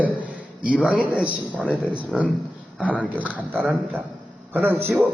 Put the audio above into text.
이방인의 심판에 대해서는 하나님께서 간단합니다. 그냥 지워.